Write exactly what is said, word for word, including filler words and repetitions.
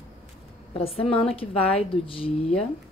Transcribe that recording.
Para a semana que vai do dia